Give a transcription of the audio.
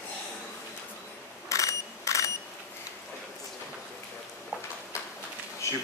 She.